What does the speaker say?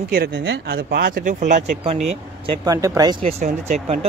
இருக்குங்க. அதை பார்த்துட்டு ஃபுல்லாக செக் பண்ணிட்டு ப்ரைஸ் லிஸ்ட்டு வந்து செக் பண்ணிட்டு.